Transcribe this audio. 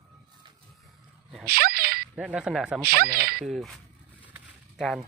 นะครับ และลักษณะสำคัญนะครับคือ การ